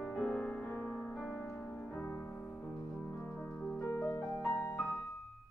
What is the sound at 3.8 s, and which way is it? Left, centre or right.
Music, left.